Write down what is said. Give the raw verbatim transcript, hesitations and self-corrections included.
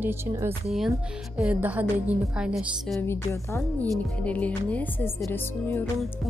İçin Özay'ın daha da yeni paylaştığı videodan yeni karelerini sizlere sunuyorum.